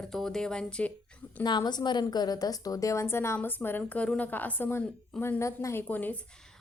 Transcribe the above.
करतो, देवांचे नामस्मरण करत असतो. देवांचं नामस्मरण करू नका असं म्हणत नाही कोणीच.